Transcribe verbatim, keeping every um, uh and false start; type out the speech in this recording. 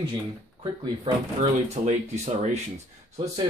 Changing quickly from early to late decelerations. So let's say